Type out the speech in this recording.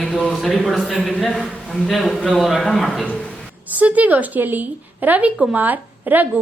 ಇದು ಸರಿಪಡಿಸ್ದಂಗಿದ್ರೆ ಮುಂದೆ ಉಗ್ರ ಹೋರಾಟ ಮಾಡ್ತೀವಿ. ಸುದ್ದಿಗೋಷ್ಠಿಯಲ್ಲಿ ರವಿಕುಮಾರ್, ರಘು.